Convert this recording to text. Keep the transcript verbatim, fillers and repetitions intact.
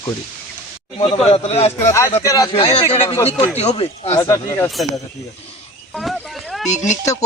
করি। আজকে রাতে পিকনিক করতে হবে। আচ্ছা ঠিক আছে, আচ্ছা ঠিক আছে। পিকনিক তো।